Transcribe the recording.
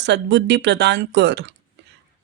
सद्बुद्धी प्रदान कर.